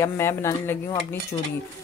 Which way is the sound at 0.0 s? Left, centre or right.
Centre.